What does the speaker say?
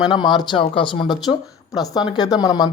మార్చే అవకాశం ఉండొచ్చు. ప్రస్తుతానికైతే మన